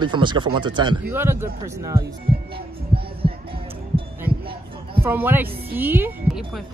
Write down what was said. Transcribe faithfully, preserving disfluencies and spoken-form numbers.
From a scale from one to ten. You got a good personality. And from what I see, eight point five.